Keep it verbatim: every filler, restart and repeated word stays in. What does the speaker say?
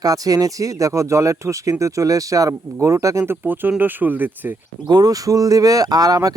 কাছে এনেছি। দেখো জলের ঠুস কিন্তু চলে এসেছে, আর গরুটা কিন্তু প্রচণ্ড শুল দিচ্ছে। গরু শুল দিবে আর আমাকে।